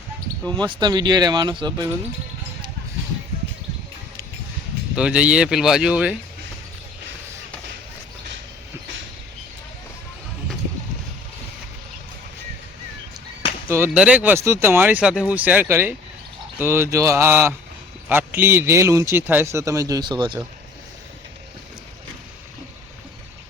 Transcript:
તો મસ્ત વિડીયો રહેવાનો છે ભાઈ બધું. તો જઈએ પેલી બાજુ હવે. તો દરેક વસ્તુ તમારી સાથે હું શેર કરી. તો જો આ આટલી રેલ ઊંચી થાય છે, તમે જોઈ શકો છો.